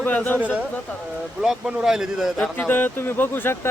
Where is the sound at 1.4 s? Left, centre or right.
Centre.